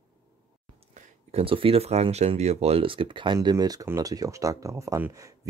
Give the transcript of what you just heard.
Ihr könnt so viele Fragen stellen, wie ihr wollt. Es gibt kein Limit, kommt natürlich auch stark darauf an,